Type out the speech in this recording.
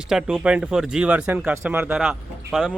2.4 G version, customer ధర 13.